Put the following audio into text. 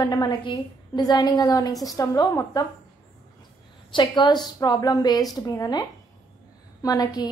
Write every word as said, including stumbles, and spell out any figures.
అంటే మనకి designing and learning సిస్టంలో మొత్తం checkers problem based మీదనే మనకి.